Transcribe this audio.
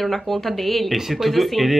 Na conta dele, coisa Esse tudo, assim. Ele